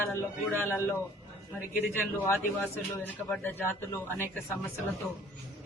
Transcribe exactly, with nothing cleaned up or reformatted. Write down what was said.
గూడాలలో మరి గిరిజనులు, ఆదివాసులు, వెనుకబడ్డ జాతులు అనేక సమస్యలతో.